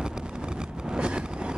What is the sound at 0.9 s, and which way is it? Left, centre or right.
Vehicle, right.